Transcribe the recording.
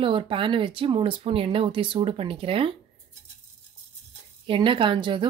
ஒரு பேனை வச்சு 3 ஸ்பூன் எண்ணெய் ஊற்றி சூடு பண்ணிக்கிறேன். எண்ணெய் காஞ்சதும்.